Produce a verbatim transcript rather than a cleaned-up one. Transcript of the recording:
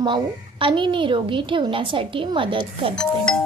मऊ आणि निरोगी ठेवण्यासाठी मदत करते.